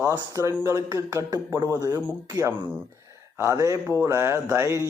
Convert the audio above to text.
சாஸ்திரங்களுக்கு கட்டுப்படுவது முக்கியம். அதே போல தைரியம்.